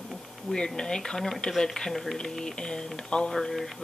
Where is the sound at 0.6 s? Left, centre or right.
Centre.